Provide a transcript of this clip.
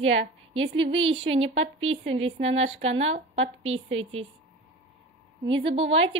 Если вы еще не подписались на наш канал, подписывайтесь. Не забывайте.